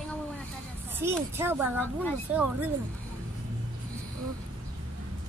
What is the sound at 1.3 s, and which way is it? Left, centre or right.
Speech, centre.